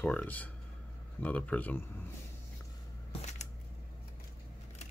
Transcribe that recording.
Torres, another prism.